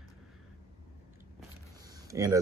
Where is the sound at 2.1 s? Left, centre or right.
Centre.